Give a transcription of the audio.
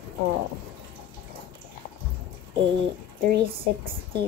Oh. A 360.